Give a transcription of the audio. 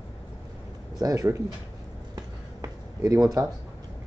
Is that his rookie? 81 Topps?